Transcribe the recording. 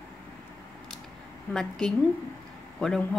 Mặt kính của đồng hồ.